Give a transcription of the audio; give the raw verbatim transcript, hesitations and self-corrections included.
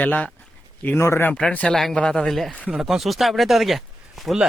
ಎಲ್ಲ. ಈಗ ನೋಡ್ರಿ, ನಮ್ಮ ಫ್ರೆಂಡ್ಸ್ ಎಲ್ಲ ಹೆಂಗೆ ಬರತ್ತದ ಇಲ್ಲಿ ನಡ್ಕೊಂಡು. ಸುಸ್ತಾಗ್ಬಿಡೈತೆ ಅದಕ್ಕೆ ಫುಲ್.